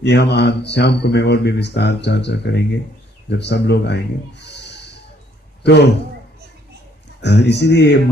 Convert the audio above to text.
ये हम आज शाम को मैं और भी विस्तार चर्चा करेंगे जब सब लोग आएंगे। तो इसीलिए।